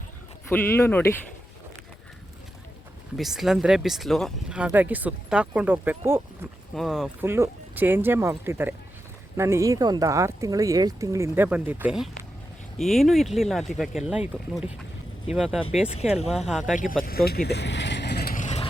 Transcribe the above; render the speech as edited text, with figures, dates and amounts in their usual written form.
Full ನೋಡಿ, ಬಿಸಿಲಂದರೆ ಬಿಸಿಲು. ಹಾಗಾಗಿ ಸುತ್ತಾಕ್ಕೊಂಡು ಹೋಗಬೇಕು. ಫುಲ್ಲು ಚೇಂಜೇ ಮಾಡಿಬಿಟ್ಟಿದ್ದಾರೆ. ನಾನು ಈಗ ಒಂದು 6 ತಿಂಗಳು 7 ತಿಂಗಳು ಹಿಂದೆ ಬಂದಿದ್ದೆ, ಏನೂ ಇರಲಿಲ್ಲ ಅದು. ಇವಾಗೆಲ್ಲ ಇದು ನೋಡಿ, ಇವಾಗ ಬೇಸಿಗೆ ಅಲ್ವಾ, ಹಾಗಾಗಿ ಬತ್ತೋಗಿದೆ.